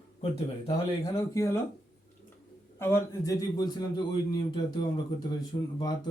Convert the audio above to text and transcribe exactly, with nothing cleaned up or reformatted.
করতে পারি। তাহলে এখানেও কি হলো? আবার যেটি বলছিলাম যে ওই নিয়মটাতেও আমরা করতে পারি, শূন্য বাহাত্তর।